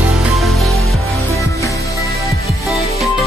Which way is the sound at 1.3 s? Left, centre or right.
Centre.